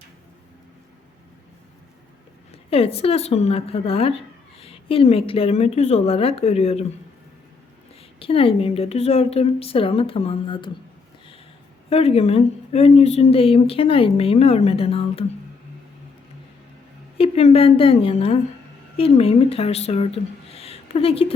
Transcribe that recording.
Evet, sıra sonuna kadar ilmeklerimi düz olarak örüyorum. Kenar ilmeğimi de düz ördüm. Sıramı tamamladım. Örgümün ön yüzündeyim. Kenar ilmeğimi örmeden aldım. İpim benden yana, ilmeğimi ters ördüm. Burada iki